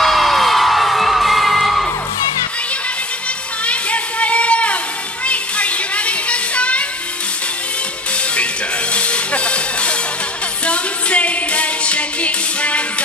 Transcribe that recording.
Are you having a good time? Yes, I am. Great. Are you having a good time? Big time. Some say that checking tags.